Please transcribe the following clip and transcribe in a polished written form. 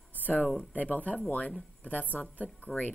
So they both have 1, but that's not the greatest.